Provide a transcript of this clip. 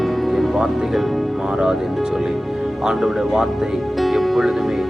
என் வார்த்தைகள் மாறாது என்று சொல்லி. ஆண்டவருடைய வார்த்தை எப்பொழுதுமே.